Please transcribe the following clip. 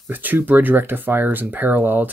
With two bridge rectifiers in parallel